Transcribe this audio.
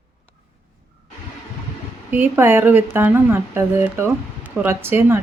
ഈ പയറ് വിത്താണ് നട്ടത് കേട്ടോ. കുറച്ചേ.